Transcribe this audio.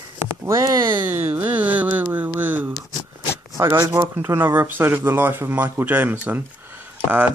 Woo, woo, woo, woo, woo. Hi guys, welcome to another episode of The Life of Michael Jameson.